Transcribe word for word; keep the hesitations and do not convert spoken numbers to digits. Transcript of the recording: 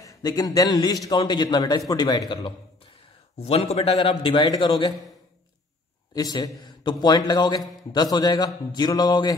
लेकिन then least count है जितना बेटा इसको डिवाइड कर लो। वन को बेटा अगर आप डिवाइड करोगे इससे तो पॉइंट लगाओगे दस हो जाएगा, जीरो लगाओगे।